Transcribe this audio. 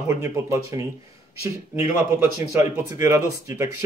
Hodně potlačený. Někdo má potlačený třeba i pocity radosti, tak